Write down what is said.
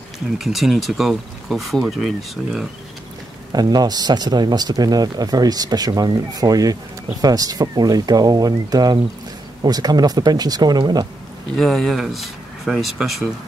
And we continue to go forward, really. So yeah. And last Saturday must have been a very special moment for you, the first Football League goal, and also coming off the bench and scoring a winner. Yeah, it was very special.